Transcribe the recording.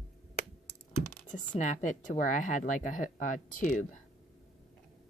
to snap it to where I had like a tube.